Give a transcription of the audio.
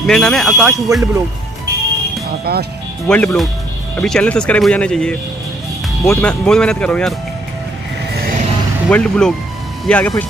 मेरा नाम है Akash world blog. Akash world blog. अभी चैनल सब्सक्राइब हो जाना चाहिए, बहुत मेहनत कर रहा हूँ यार। वर्ल्ड ब्लॉग ये आगे फर्स्ट।